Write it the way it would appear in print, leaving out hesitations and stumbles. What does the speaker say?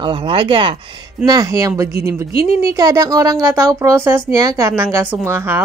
Olahraga. Nah, yang begini-begini nih kadang orang nggak tahu prosesnya karena nggak semua hal.